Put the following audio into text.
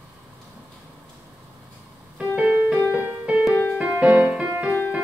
(no speech)